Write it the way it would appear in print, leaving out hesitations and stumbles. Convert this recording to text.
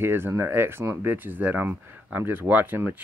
His, and they're excellent bitches that I'm just watching mature.